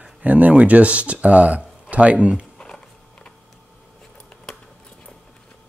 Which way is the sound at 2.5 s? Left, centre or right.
Centre.